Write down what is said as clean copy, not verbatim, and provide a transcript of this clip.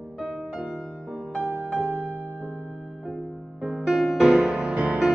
(no speech)